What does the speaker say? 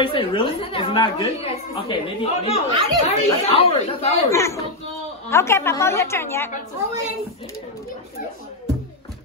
You say really? It's not good? Okay, maybe. Oh, no. That's ours. That's ours. Okay, Papa, your turn, yeah.